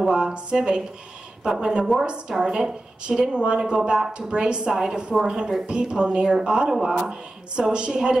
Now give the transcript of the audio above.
Ottawa Civic. But when the war started, she didn't want to go back to Braeside of 400 people near Ottawa, so she had